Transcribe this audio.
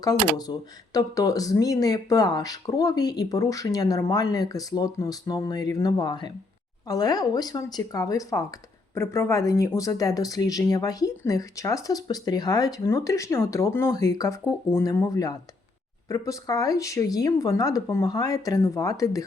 Алкалозу, тобто зміни pH крові і порушення нормальної кислотно-основної рівноваги. Але ось вам цікавий факт. При проведенні УЗД дослідження вагітних часто спостерігають внутрішньоутробну гикавку у немовлят. Припускають, що їм вона допомагає тренувати.